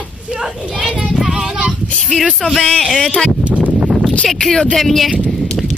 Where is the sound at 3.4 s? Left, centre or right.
Right.